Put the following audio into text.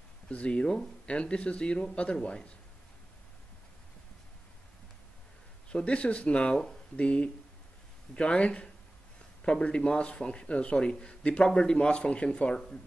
0, and this is 0 otherwise. So this is now the joint probability mass function, sorry, the probability mass function for